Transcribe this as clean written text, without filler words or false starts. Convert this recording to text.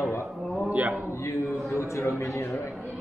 Yeah. You go to Romania, right?